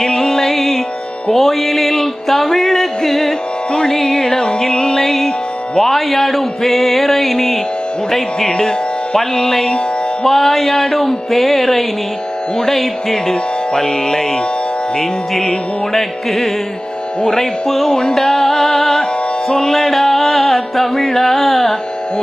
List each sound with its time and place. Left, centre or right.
0.0 s music: centre
3.7 s music: centre